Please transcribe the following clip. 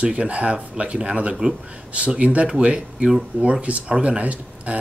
So you can have like another group. So in that way your work is organized.